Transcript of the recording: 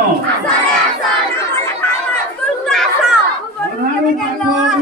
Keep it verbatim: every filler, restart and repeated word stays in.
ଅଧାରୁ ପାଠ।